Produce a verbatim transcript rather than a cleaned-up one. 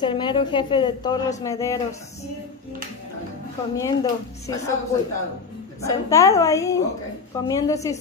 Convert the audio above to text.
El mero jefe de todos los mederos. Comiendo, sí, sentado. Sentado ahí, comiendo sí.